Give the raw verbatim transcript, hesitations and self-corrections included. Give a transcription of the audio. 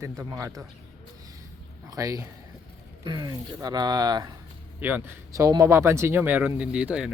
Ito mga to. Okay. Para yun. So kung mapapansin nyo, meron din dito. Ayun.